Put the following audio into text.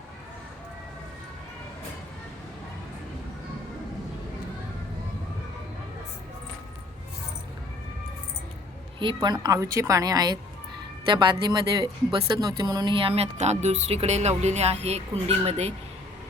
ही पण आळूची पाने आहेत, त्या बादलीमध्ये बसत नव्हती म्हणून ही आम्ही आत्ता दुसरीकडे लावलेली आहे कुंडीमध्ये.